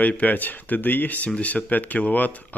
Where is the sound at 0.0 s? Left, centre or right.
Left.